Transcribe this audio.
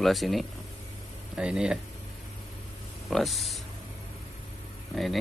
Sebelah sini. Nah, ini ya. Plus. Nah, ini.